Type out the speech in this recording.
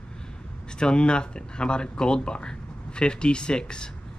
Still nothing. How about a gold bar? 56.